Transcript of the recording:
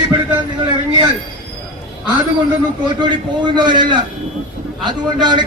പെടുത്താൻ നിങ്ങൾ ഇറങ്ങിയാൽ അതുകൊണ്ടൊന്നും തോറ്റോടി പോകുന്നവരല്ല. അതുകൊണ്ടാണ്.